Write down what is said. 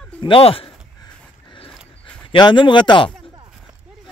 너, 야, 넘어갔다.